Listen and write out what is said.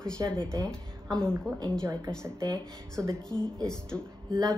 खुशियाँ देते हैं, हम उनको एंजॉय कर सकते हैं। So the key is to love.